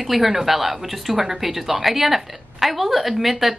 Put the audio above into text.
Her novella, which is 200 pages long. I DNF'd it. I will admit that